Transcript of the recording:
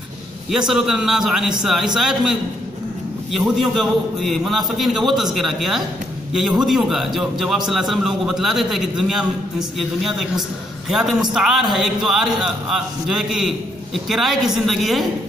यसअलुकन नासु अनिस-साअ, इस आयत में यहूदियों का वो मुनाफिकीन का वो तज़किरा किया है, ये यहूदियों का, जो जब आप सल्लल्लाहु अलैहि वसल्लम लोगों को बतलाते थे कि दुनिया, ये दुनिया तो एक हयात मुस्तार है, एक तो जो है कि एक किराए की ज़िंदगी है।